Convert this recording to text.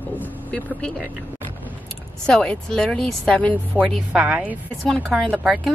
Be prepared. So it's literally 7:45. It's one car in the parking